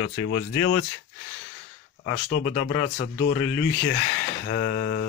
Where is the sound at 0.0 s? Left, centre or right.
Left.